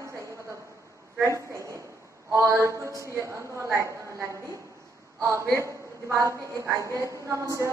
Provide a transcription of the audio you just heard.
चाहिए, मतलब फ्रेंड्स चाहिए और कुछ यंग और लाइवली। मेरे दिमाग में एक आइडिया है, क्यों ना हम।